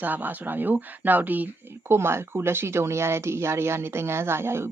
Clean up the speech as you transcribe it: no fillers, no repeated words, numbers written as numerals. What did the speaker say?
စားပါဆိုတာမျိုး။နောက်ဒီကို့မှာခုလက်ရှိကြုံနေရတဲ့ဒီအရာတွေကနေသင်ခန်းစာရယူ။